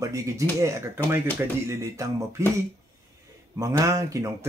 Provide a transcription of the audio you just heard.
Bad ïa ka jingeh ka kamai ka kajih lei lei tang ma phi, ma nga ki nongtrei.